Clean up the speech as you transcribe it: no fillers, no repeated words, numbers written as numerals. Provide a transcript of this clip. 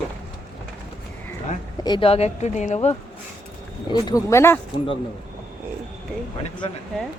এই ডগ একটু নিয়ে নেবো, এই ঢুকবে না? কোন ডগ নেবো? হ্যাঁ।